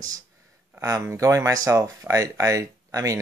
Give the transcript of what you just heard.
Going myself, I mean,